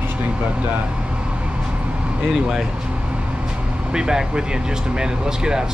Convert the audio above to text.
Interesting, but anyway, I'll be back with you in just a minute. Let's get out.